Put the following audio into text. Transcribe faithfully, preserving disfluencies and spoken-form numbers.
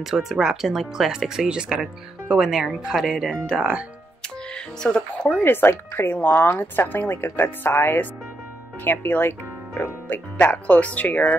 So it's wrapped in like plastic, so you just gotta go in there and cut it. And uh, so the cord is like pretty long. It's definitely like a good size. Can't be like like that close to your